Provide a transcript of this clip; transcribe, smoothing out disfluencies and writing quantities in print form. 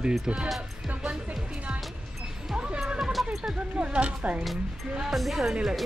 Dito. The 169. Parang meron ako nakita doon no last time. Yung pandesal nila.